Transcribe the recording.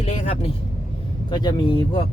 เละครับนี่ ก็จะมีพวก